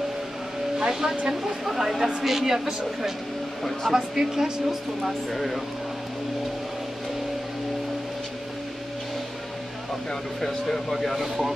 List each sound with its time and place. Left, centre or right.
0.7 s speech: centre
5.3 s speech: centre
10.9 s speech: centre